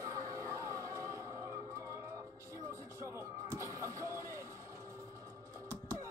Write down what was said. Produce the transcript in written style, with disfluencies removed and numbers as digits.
Shiro's in trouble. I'm going in.